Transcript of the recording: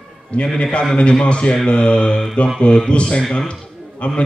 Ñenn ñi tànn nañu mensuel, donc 12,50 am na.